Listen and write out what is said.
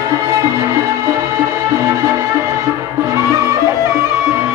(no speech)